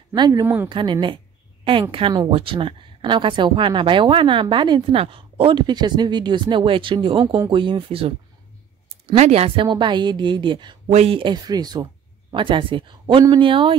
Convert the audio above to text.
N'adwene mu nka ne nɛ, ɛnka no wɔ kyena. Ana woka sɛ ɛwɔ hɔ a na aba, ɛwɔ hɔ a na aba. Adɛn nti na old pictures ne videos na ɛwɔ akyire deɛ ɔnkɔ yi mfi so? Na deɛ asɛm baayɛ deɛ yi deɛ wayi afiri so. Wate ase? Onim nea ɔyɛ.